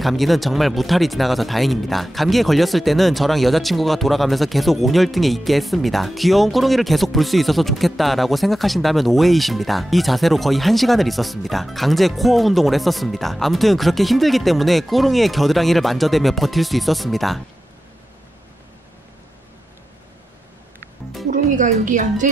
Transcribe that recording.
감기는 정말 무탈히 지나가서 다행입니다. 감기에 걸렸을 때는 저랑 여자친구가 돌아가면서 계속 온열등에 있게 했습니다. 귀여운 꾸릉이를 계속 볼 수 있어서 좋겠다라고 생각하신다면 오해이십니다. 이 자세로 거의 1시간을 있었습니다. 강제 코어 운동을 했었습니다. 아무튼 그렇게 힘들기 때문에 꾸릉이의 겨드랑이를 만져대며 버틸 수 있었습니다. 꾸릉이가 여기 앉아.